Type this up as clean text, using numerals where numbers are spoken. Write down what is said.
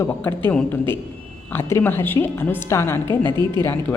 ఒక్కరితే ఉంటుంది. అత్రి మహర్షి అనుష్ఠానానికై నదీ తీరానికి.